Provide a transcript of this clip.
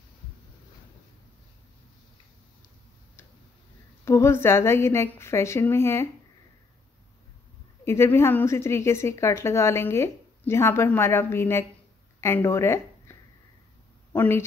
बहुत ज़्यादा ये नेक फैशन में है। इधर भी हम उसी तरीके से कट लगा लेंगे जहाँ पर हमारा V neck and हो रहा है और नीचे।